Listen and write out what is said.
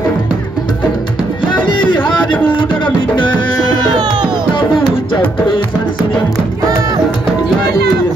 Lali hadimu daga minne. Tabu jakoi fansini. Lali.